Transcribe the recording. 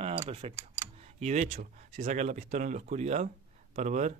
Ah, perfecto. Y de hecho, si sacas la pistola en la oscuridad, para poder...